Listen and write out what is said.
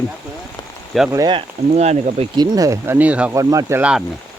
จักแหละ เมื่อนี่ก็ไปกินเถอะ อันนี้เขาก็มาแต่ร้านนี่